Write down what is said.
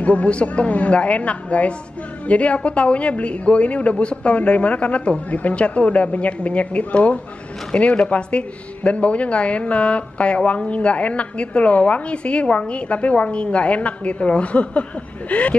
Go busuk tuh nggak enak guys. Jadi aku taunya beli Go ini udah busuk tahu dari mana, karena tuh dipencet tuh udah benyek-benyek gitu. Ini udah pasti, dan baunya nggak enak, kayak wangi nggak enak gitu loh. Wangi sih wangi, tapi wangi nggak enak gitu loh.